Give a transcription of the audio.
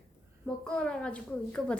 먹고 나가지고 이거보다.